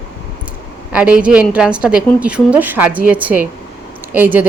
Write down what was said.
আর এই যে এন্ট্রান্সটা দেখুন কি সুন্দর সাজিয়েছে। এই যে।